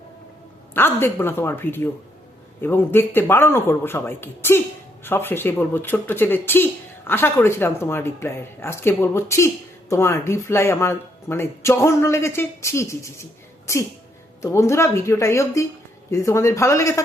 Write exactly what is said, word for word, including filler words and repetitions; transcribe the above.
আর দেখবো না তোমার ভিডিও এবং দেখতে বারণও করবো সবাইকে। ছি, সব শেষে বলবো ছোট্ট ছেলে ছি, আশা করেছিলাম তোমার রিপ্লাইয়ের, আজকে বলবো ছি, তোমার রিপ্লাই আমার মানে জঘন্য লেগেছে, ছি ছি ছি ছি ছি। তো বন্ধুরা, ভিডিওটা এই অবধি। যদি তোমাদের ভালো লেগে থাকে।